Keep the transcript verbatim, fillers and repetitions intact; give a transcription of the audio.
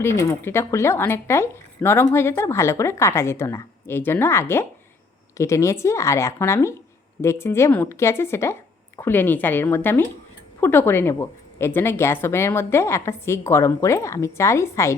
খুলিনি, মুখটিটা খুললে অনেকটাই নরম হয়ে যেত আর ভালো করে কাটা যেত না, এই জন্য আগে কেটে নিয়েছি। আর এখন আমি দেখছেন যে মুটকি আছে সেটা খুলে নিয়েছি, আর এর মধ্যে আমি ফুটো করে নেব। এর জন্য গ্যাস ওভেনের মধ্যে একটা শিক গরম করে আমি চারি সাইড।